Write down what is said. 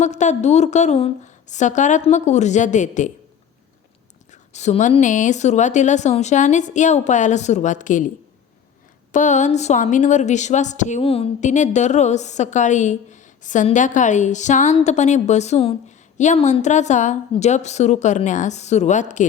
दूर करून सकारात्मक ऊर्जा देते. सुमनने सुरुवातीला संशयानेच या उपायाला सुरुवात केली, पण स्वामींवर विश्वास ठेवून तिने दररोज सकाळी संध्याकाळी शांतपणे बसून या मंत्राचा जप सुरू करण्यास सुरुवात केली.